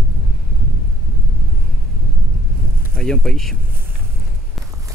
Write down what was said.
Пойдем поищем.